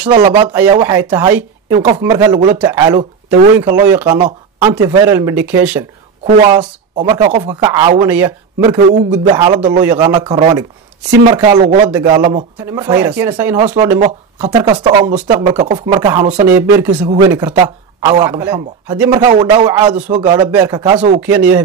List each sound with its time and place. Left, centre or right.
0.2 s a man's voice: centre
6.5 s a woman's voice: centre
8.0 s a man's voice: centre
11.9 s a man's voice: centre
12.2 s a man's voice: right
16.4 s a man's voice: centre
21.2 s a man's voice: centre